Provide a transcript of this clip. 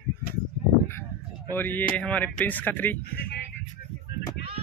और ये हमारे प्रिंस खत्री।